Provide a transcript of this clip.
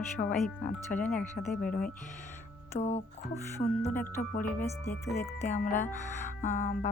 সবাই 5-6 জন একসাথে বেরোই। তো খুব সুন্দর একটা পরিবেশ দেখতে দেখতে আমরা।